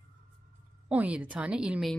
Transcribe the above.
17 tane ilmeğim.